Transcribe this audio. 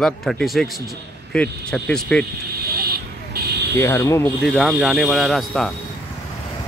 36 feet, 36 feet. ये हरमू मुक्तिधाम जाने वाला रास्ता।